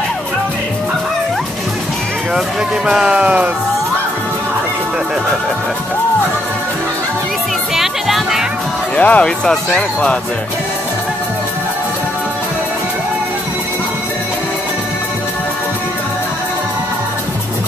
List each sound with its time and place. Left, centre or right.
2.9 s speech: centre
7.7 s music: centre
8.9 s speech: left
9.4 s speech: centre